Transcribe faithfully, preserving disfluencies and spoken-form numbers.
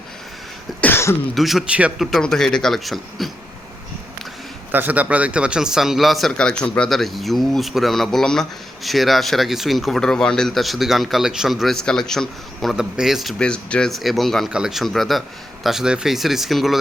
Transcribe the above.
দুশো ছিয়াত্তরটার মতো হেডে কালেকশন। তার সাথে আপনারা দেখতে পাচ্ছেন সানগ্লাসের collection brother, huge পরিমাণ, বললাম না, সেরা সেরা কিছু ইনকুবেটর বান্ডেল, তার সাথে gun collection, dress collection, one of the best best dress এবং গান কালেকশন ব্রাদার। তার সাথে ফেসের স্কিনগুলো।